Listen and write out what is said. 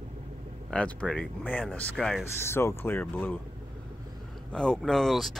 That's pretty. Man, the sky is so clear blue. I hope none of those